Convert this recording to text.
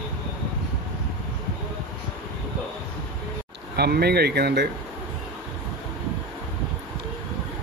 അമ്മയും കഴിക്കുന്നുണ്ട്.